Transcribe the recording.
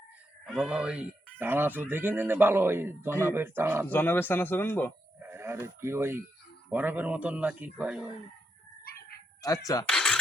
বাবা, ওই চানাচুর দেখি নে ভালো, ওই জনাবের চানাচুর। জনাবের চানাচুর আনবো? আর কি ওই বরফের মতন না কি কয় ওই। আচ্ছা।